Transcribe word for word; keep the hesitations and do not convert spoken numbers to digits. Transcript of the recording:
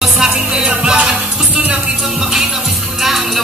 Sa aking kayabangan. Gusto na kitang makita, miss ko na ang.